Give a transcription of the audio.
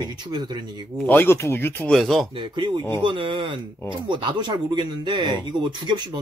유튜브에서 들은 얘기고. 아, 이거 유튜브에서? 네, 그리고 이거는 좀 뭐 나도 잘 모르겠는데 이거 뭐 두 겹씩.